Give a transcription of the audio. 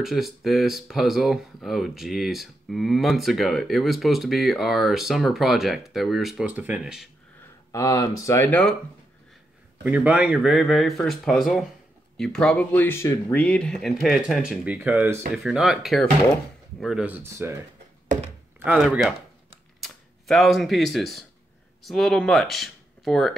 Purchased this puzzle, oh geez, months ago. It was supposed to be our summer project that we were supposed to finish. Side note, when you're buying your very, very first puzzle, you probably should read and pay attention, because if you're not careful, where does it say? Ah, there we go. 1,000 pieces. It's a little much for